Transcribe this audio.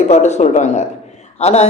வழிபாடு சொல்கிறாங்க. ஆனால்